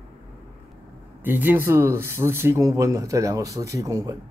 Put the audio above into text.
底径是17公分的，这两个17公分。